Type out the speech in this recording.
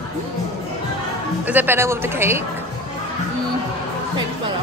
Is it better with the cake? Cake's better.